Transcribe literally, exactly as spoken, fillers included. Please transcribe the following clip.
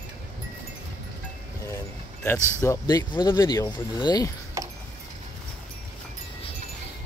And that's the update for the video for today.